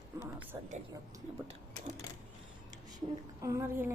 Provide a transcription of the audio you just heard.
Sandalye yok yine burada. Şimdi onlar gelene.